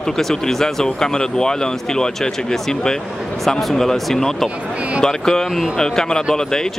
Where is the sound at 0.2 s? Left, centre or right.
Centre.